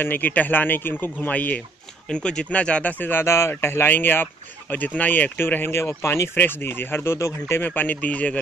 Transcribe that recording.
करने की, टहलाने की, उनको घुमाइए। इनको जितना ज़्यादा से ज़्यादा टहलाएंगे आप और जितना ये एक्टिव रहेंगे, और पानी फ्रेश दीजिए, हर 2-2 घंटे में पानी दीजिए।